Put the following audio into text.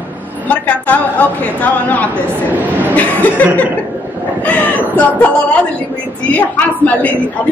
Marka taa okay, taa waa noo caddaysay. Talabaada la weydiiyey, xaas maa leedihin?